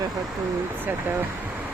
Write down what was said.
Готуються до.